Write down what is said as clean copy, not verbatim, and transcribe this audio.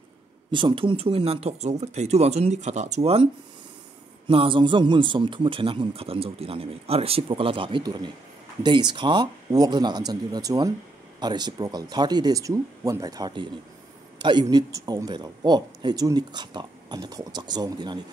Ni 30 chhungin hna an thawk zo vek thei. Chuvang chuan ni khatah chuan hna zawng zawng hmun 30 a thena hmun khat an zo tihna a ni mai. A reciprocal a dah mai tur a ni. Days kha work done ah kan chantir a chuan a reciprocal 30 days chu 1 by 30 a ni. A unit a awm ve lo. Aw, hei chu ni khatah an hnathawh chak zawng tihna a ni.